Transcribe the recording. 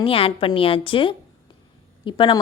தண்ணி ஆட் பண்ணியாச்சு. இப்போ நம்ம